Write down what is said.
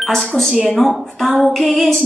足腰への負担を軽減し